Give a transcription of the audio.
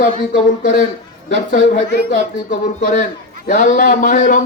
আপনি কবুল করেন, ব্যবসায়ী ভাইদেরকে আপনি কবুল করেন। আল্লাহ, মাহের।